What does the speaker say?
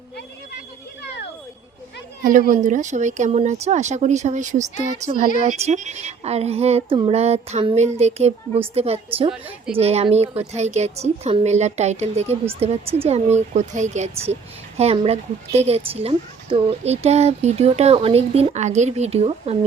Hello বন্ধুরা, সবাই কেমন আছো? আশা করি সবাই সুস্থ আছো, ভালো আছো। আর হ্যাঁ, তোমরা থাম্বনেল দেখে বুঝতে পারছো যে আমি কোথায় গেছি। থাম্বনেল আর টাইটেল দেখে বুঝতে পারছি যে আমি কোথায় গেছি। হ্যাঁ, আমরা ঘুরতে গেছিলাম। তো এটা ভিডিওটা অনেক দিন আগের ভিডিও। আমি।